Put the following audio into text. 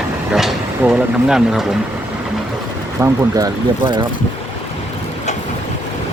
ครับโอ้กำลังทำงานอยู่ครับผม บางคนก็เรียบร้อยแล้วครับ